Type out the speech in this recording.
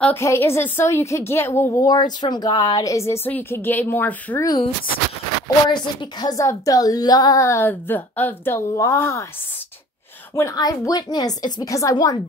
Okay, is it so you could get rewards from God? Is it so you could get more fruits? Or is it because of the love of the lost? When I witness, it's because I want